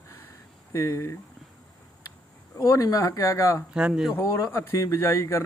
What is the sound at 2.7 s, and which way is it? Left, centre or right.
Speech, left.